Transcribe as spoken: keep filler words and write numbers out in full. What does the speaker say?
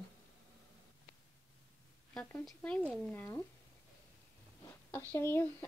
Welcome to my room now. I'll show you.